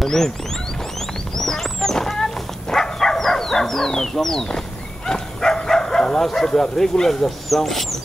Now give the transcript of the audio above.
Olímpia. Tudo bem, nós vamos falar sobre a regularização.